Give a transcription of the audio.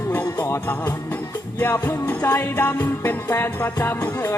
ลงก็ตาม อย่าเพิ่งใจดำเป็นแฟนประจำเธอ